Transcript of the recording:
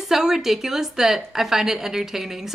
So ridiculous that I find it entertaining.